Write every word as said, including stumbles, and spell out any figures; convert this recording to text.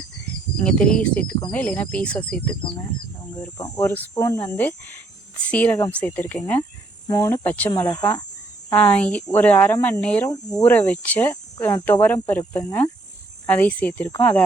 நீங்கள் திருகி சேர்த்துக்கோங்க, இல்லைன்னா பீஸாக சேர்த்துக்கோங்க, உங்கள் விருப்பம். ஒரு ஸ்பூன் வந்து சீரகம் சேர்த்துருக்கேங்க. மூணு பச்சை மிளகா, ஒரு அரை மணி நேரம் ஊற வச்ச துவரம் பருப்புங்க, அதையும் சேர்த்துருக்கோம். அதை.